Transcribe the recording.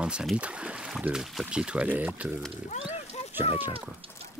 45 litres de papier toilette. J'arrête là, quoi.